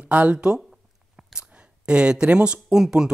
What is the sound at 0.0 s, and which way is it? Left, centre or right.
Speech, right.